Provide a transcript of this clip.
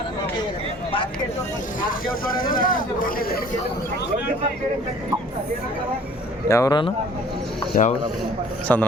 ఎవరన్నా? ఎవరు? సందన.